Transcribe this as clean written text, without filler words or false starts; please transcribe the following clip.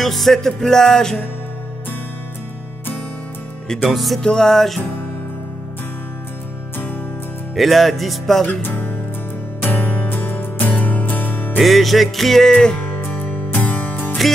Sur cette plage et dans cet orage, elle a disparu. Et j'ai crié.